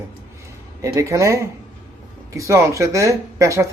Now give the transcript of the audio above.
এটা এখানে কিছু অংশতে প্রেশার।